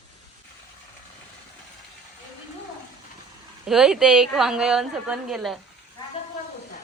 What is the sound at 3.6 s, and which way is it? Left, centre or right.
A woman's voice, centre.